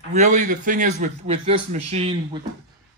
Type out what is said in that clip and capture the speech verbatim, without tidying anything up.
Really, the thing is with, with this machine, with